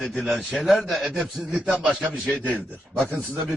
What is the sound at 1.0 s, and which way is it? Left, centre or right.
Speech, centre.